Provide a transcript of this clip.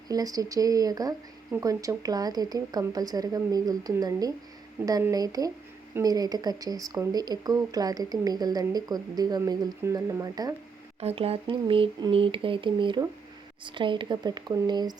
ఇలా స్టిచ్ చేయగా ఇంకొంచెం క్లాత్ అయితే కంపల్సరీగా మిగులుతుందండి. దాన్ని అయితే మీరైతే కట్ చేసుకోండి. ఎక్కువ క్లాత్ అయితే మిగలదండి, కొద్దిగా మిగులుతుందన్నమాట. ఆ క్లాత్ని నీట్గా అయితే మీరు స్ట్రైట్గా పెట్టుకునే.